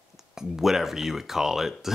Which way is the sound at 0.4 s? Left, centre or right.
Centre.